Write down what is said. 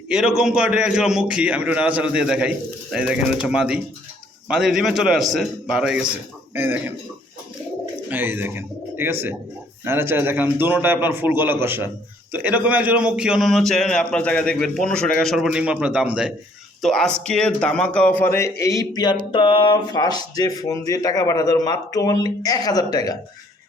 এরকম কোয়ালিটির একজোড়া মুখী আমি একটু নাড়াচাড়া দিয়ে দেখাই। এই দেখেন হচ্ছে মাদি, মাদি ডিমে চলে আসছে, বার হয়ে গেছে। এই দেখেন, এই দেখেন, ঠিক আছে, নাড়াচাড়া দেখালাম, দুটোটাই আপনার ফুল গলা কষা। তো এরকম একজোড়া মুখী অন্যান্য চ্যানেলে আপনার জায়গায় দেখবেন 1500 টাকা সর্বনিম্ন আপনার দাম দেয়। তো আজকে ধামাকা অফারে এই পেয়ারটা ফার্স্ট যে ফোন দিয়ে টাকা পাঠাতে মাত্র অনলি 1000 টাকা।